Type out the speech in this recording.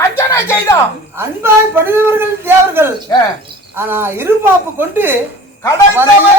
வஞ்சனை செய்தான். அன்பாய் பணிந்தவர்கள் தேவர்கள். ஆனா இருமாப்பு கொண்டு கடைந்தவர்.